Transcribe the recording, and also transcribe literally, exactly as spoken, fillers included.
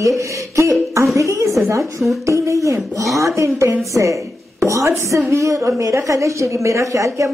कि आप देखें, ये सजा छोटी नहीं है, बहुत इंटेंस है, बहुत सिवियर। और मेरा ख्याल है, मेरा ख्याल क्या।